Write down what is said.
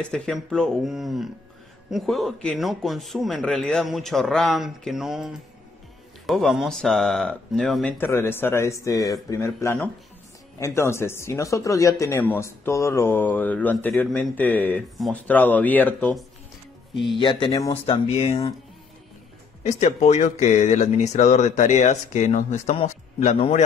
Este ejemplo, un juego que no consume en realidad mucho RAM, que no... Vamos a nuevamente regresar a este primer plano. Entonces, si nosotros ya tenemos todo lo anteriormente mostrado abierto y ya tenemos también este apoyo que del administrador de tareas que nos estamos la memoria.